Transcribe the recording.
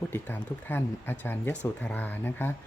ผู้ติดตามทุกท่านอาจารย์ยโสธรานะคะ